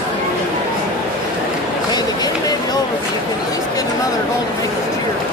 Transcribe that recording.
Hey, the game may be over, but you can at least get another goal to make us cheer.